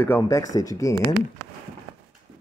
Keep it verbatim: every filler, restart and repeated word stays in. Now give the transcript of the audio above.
We're going backstitch again.